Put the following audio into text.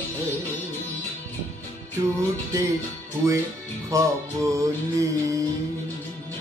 है। टूटे हुए ख्वाबों ने।